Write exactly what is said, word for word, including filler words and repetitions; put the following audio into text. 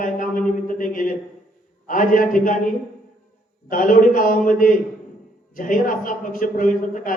कामानिमित्त ते गेलेत. आज या ठिकाणी दालवडी गावामध्ये जाहीर असा पक्षप्रवेशाचा.